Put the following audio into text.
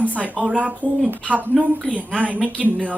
ใสออร่าพุ่ง พับนุ่มเกลี่ยง่ายไม่กินเนื้อ